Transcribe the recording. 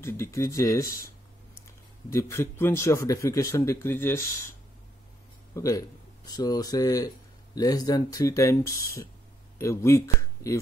Decreases, the frequency of defecation decreases. Okay, so say less than 3 times a week. If